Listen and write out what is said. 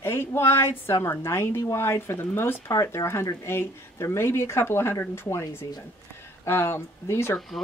Wide, some are 90 wide. For the most part, they're 108. There may be a couple of 120s even. These are